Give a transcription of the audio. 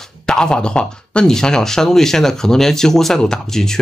打法的话，那你想想，山东队现在可能连季后赛都打不进去。